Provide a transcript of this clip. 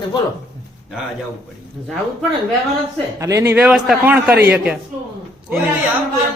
બોલો. હા, જવું પડે. જવું પડે ને, વ્યવહાર જ છે. એટલે એની વ્યવસ્થા કોણ કરી શકે? કોઈ નહીં આવતું.